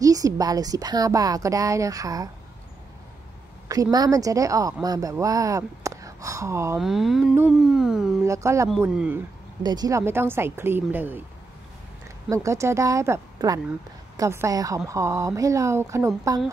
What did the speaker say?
20 บาร์หรือ 15 บาร์ก็ได้นะคะ ครีม่ามันจะได้ออกมาแบบว่า หอมนุ่มแล้วก็ละมุน โดยที่เราไม่ต้องใส่ครีมเลย มันก็จะได้แบบกลั่นกาแฟหอมๆให้เราขนมปัง